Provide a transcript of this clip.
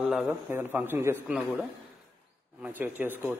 లాగా ఏదైనా ఫంక్షన్ చేసుకున్నా కూడా మంచిగా చేసుకోవచ్చు.